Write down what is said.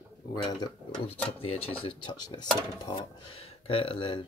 Round all the top of the edges of touching that silver part. Okay, and then